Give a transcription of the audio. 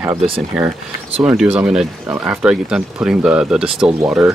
Have this in here. So what I'm gonna do is I'm gonna, after I get done putting the distilled water.